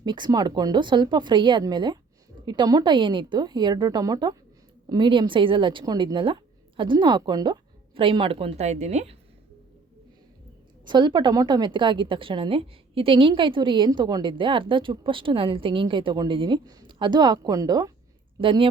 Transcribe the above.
Mix ಮಾಡಿಕೊಂಡು ಸ್ವಲ್ಪ fry ಆದಮೇಲೆ ಈ ಟೊಮೊಟೊ ಏನಿತ್ತು, 2 ಟೊಮೊಟೊ ಮೀಡಿಯಮ್ ಸೈಜಲ್ಲಿ ಹಚ್ಕೊಂಡಿದ್ನಲ್ಲ, ಅದನ್ನು ಹಾಕ್ಕೊಂಡು ಫ್ರೈ ಮಾಡ್ಕೊತಾ ಇದ್ದೀನಿ. ಸ್ವಲ್ಪ ಟೊಮೊಟೊ ಮೆತ್ತಗಾಗಿದ್ದ ತಕ್ಷಣವೇ ಈ ತೆಂಗಿನಕಾಯಿ ತುರಿ ಏನು ತೊಗೊಂಡಿದ್ದೆ, ಅರ್ಧ ಚುಪ್ಪಷ್ಟು ನಾನಿಲ್ಲಿ ತೆಂಗಿನಕಾಯಿ ತೊಗೊಂಡಿದ್ದೀನಿ, ಅದು ಹಾಕ್ಕೊಂಡು ಧನಿಯಾ.